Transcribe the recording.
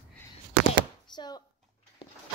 Okay, so.